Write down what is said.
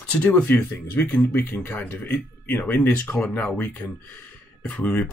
To do a few things, we can kind of, you know, in this column now, we can, if we